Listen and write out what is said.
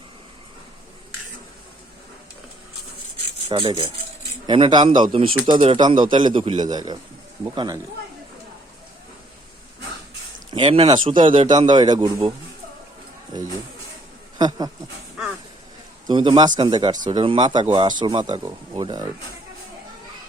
কাটে কে? এমনি টান দাও, তুমি সুতা ধরে টান দাও, তাহলে তো খুললে জায়গা। বোকা নাকি? এমনি না, সুতা ধরে টান দাও, এটা ঘুরবো। এই যে তুমি তো মাঝখান থেকে কাটছো, ওটার মাথা গো, আসল মাথা গো ওটা।